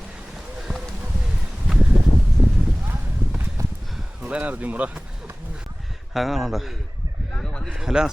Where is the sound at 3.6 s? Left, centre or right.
Right.